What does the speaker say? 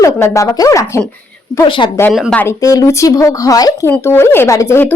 লোকনাথ বাবাকেও রাখেন, প্রসাদ দেন। বাড়িতে লুচি ভোগ হয়, কিন্তু ওই এবারে যেহেতু